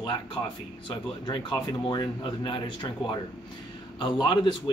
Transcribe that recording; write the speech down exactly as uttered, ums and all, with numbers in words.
Black coffee. So I drank coffee in the morning. Other than that, I just drank water. A lot of this weight